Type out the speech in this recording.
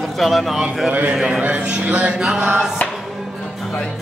To je ale nádherný, ale. Lepší leh na lásku.